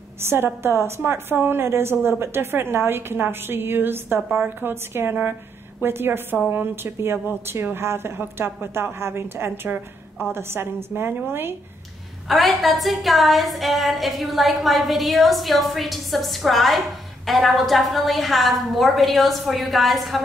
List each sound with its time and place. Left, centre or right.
0.2 s a woman's voice: right
12.3 s a woman's voice: centre